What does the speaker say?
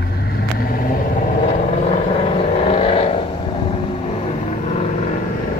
(no speech)